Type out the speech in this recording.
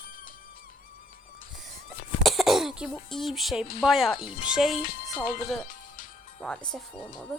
Ki bu iyi bir şey. Bayağı iyi bir şey. Saldırı maalesef olmadı.